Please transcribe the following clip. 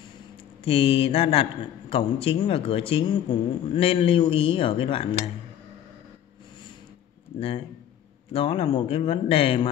Thì ta đặt cổng chính và cửa chính cũng nên lưu ý ở cái đoạn này. Đấy. Đó là một cái vấn đề mà.